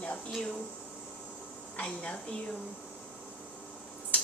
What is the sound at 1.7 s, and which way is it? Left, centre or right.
Speech, left.